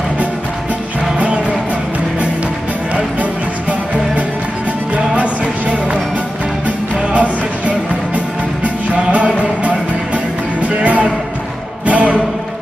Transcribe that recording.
Shalom Aleinu ve'al kol Israel. Yaseh shalom, yaseh shalom, shalom aleinu ve'al kol.